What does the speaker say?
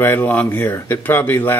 Right along here. It probably lasts.